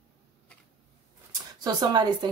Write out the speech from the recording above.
So somebody's thinking.